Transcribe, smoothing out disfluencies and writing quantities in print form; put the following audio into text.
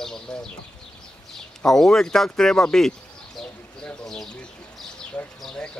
A uvijek tak treba biti. Tak bi trebalo biti. Tak smo nekad.